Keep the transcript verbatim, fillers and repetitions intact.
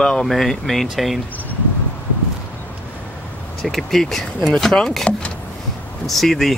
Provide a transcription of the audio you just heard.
Well ma- maintained. Take a peek in the trunk. You can see the